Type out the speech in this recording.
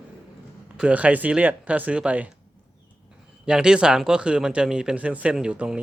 เผื่อใครซีเรียสถ้าซื้อไป อย่างที่ 3 ก็คือมันจะมีเป็นเส้นๆอยู่ตรงนี้